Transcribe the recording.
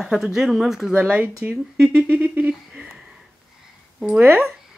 Hatujai nunua vitu za lighting. We?